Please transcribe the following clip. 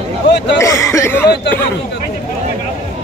ওই।